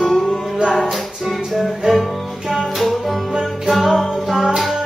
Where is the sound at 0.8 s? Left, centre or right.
Centre.